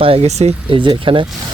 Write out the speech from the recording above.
পাই গেছি, এই যে এখানে।